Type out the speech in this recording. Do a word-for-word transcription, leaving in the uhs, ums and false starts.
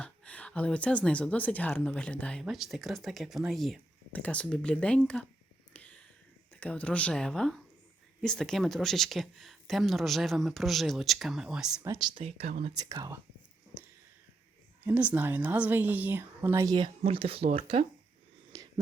Але оця знизу досить гарно виглядає. Бачите, якраз так, як вона є. Така собі бліденька, така от рожева, і з такими трошечки темно-рожевими прожилочками. Ось, бачите, яка вона цікава. Я не знаю назви її. Вона є мультифлорка.